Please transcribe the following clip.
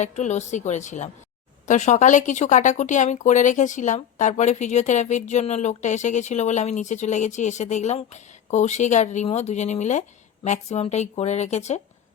একটু লস্যি করেছিলাম। তো সকালে কিছু কাটাকুটি আমি করে রেখেছিলাম, তারপরে ফিজিওথেরাপির জন্য লোকটা এসে গেছিলো বলে আমি নিচে চলে গেছি। এসে দেখলাম কৌশিক আর রিমো দুজনে মিলে ম্যাক্সিমামটাই করে রেখেছে।